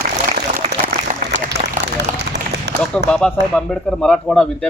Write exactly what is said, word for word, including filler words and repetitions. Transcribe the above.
Doctor Babasaheb Ambedkar Marathwada Vidyapeeth.